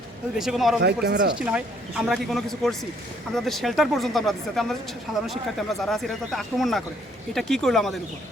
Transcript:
যাতে দেশে কোনো অরাজনৈতিক পরিস্থিতি সৃষ্টি না হয়। আমরা কি কোনো কিছু করছি? আমরা তাদের শেল্টার পর্যন্ত আমরা দিচ্ছি, যাতে আমরা সাধারণ শিক্ষার্থী আমরা যারা আছি এরা যাতে আক্রমণ না করে। এটা কি করলো আমাদের উপর?